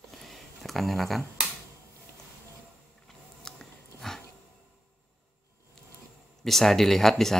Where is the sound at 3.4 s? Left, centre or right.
Centre.